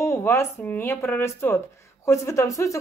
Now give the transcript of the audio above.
У вас не прорастет. Хоть вы танцуете,